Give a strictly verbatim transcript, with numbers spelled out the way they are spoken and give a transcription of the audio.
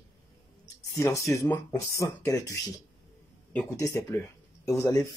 Silencieusement, on sent qu'elle est touchée. Écoutez ses pleurs. Et vous allez